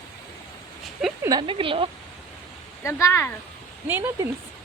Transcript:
ನನಗಿಲ್ಲ. ಬಾ. ನೀನು ತಿನ್ಸು.